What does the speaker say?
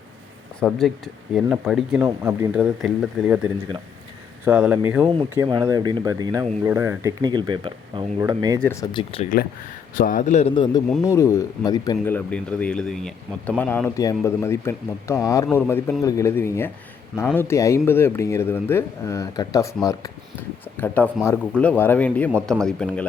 Subject என்ன படிக்கணும் அப்படின்றத தெள்ள தெளிவாக தெரிஞ்சுக்கணும். ஸோ அதில் மிகவும் முக்கியமானது அப்படின்னு பார்த்தீங்கன்னா உங்களோட டெக்னிக்கல் பேப்பர், உங்களோட மேஜர் சப்ஜெக்ட் இருக்குல்ல, ஸோ அதிலிருந்து வந்து 300 மதிப்பெண்கள் அப்படின்றது எழுதுவீங்க. மொத்தமாக 450 மதிப்பெண், மொத்தம் 600 மதிப்பெண்களுக்கு எழுதுவீங்க. 450 அப்படிங்கிறது வந்து cut off mark, cut off மார்க்குக்குள்ளே வர வேண்டிய மொத்த மதிப்பெண்கள்.